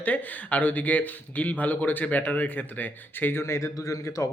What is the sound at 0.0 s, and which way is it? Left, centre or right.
Speech, left.